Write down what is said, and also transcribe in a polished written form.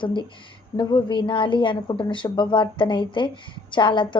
నువ్వు వినాలి అనుకుంటున్న శుభవార్తనైతే చాలా.